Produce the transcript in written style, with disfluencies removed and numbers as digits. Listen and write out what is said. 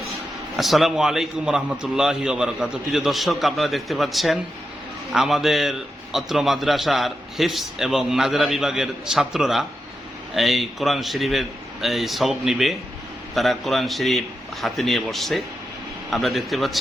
আসসালামু আলাইকুম রহমতুল্লাহি ওবরাকাত। প্রিয় দর্শক, আপনারা দেখতে পাচ্ছেন আমাদের অত্র মাদ্রাসার হিফজ এবং নাজেরা বিভাগের ছাত্ররা এই কোরআন শরীফের এই সবক নিবে। তারা কোরআন শরীফ হাতে নিয়ে বসছে, আমরা দেখতে পাচ্ছি।